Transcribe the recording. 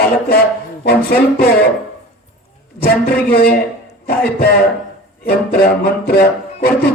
ಕಾಲಕ್ಕ ಒಂದ್ ಸ್ವಲ್ಪ ಜನರಿಗೆ ತಾಯ್ತ ಯಂತ್ರ ಮಂತ್ರ ಕೊಡ್ತಿದ್ರು.